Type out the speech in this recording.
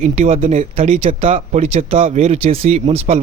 ఇంటి వద్దనే తడి చెత్త, పొడి చెత్త వేరు చేసి మున్సిపల్